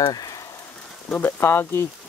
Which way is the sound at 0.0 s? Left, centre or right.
Left.